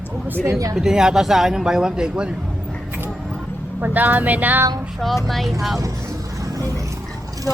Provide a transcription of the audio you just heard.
Ubus na niya. Bitin yata sa akin yung buy one take one. Punta kami ng Siomai House.